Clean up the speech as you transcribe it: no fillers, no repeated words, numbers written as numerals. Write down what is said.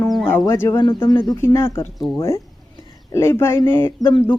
આવવા જવાનું તમને દુઃખી ના કરતું હોય. એટલે એ ભાઈને એકદમ દુઃખ.